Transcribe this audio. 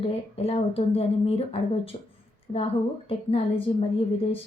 ఎలా అవుతుంది అని మీరు అడగొచ్చు. రాహువు టెక్నాలజీ మరియు విదేశీ.